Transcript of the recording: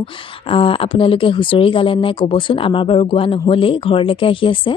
আপোনালোকে হুঁচৰি গালে নাই ক'বচোন, আমাৰ বাৰু গোৱা নহ'লেই, ঘৰলৈকে আহি আছে।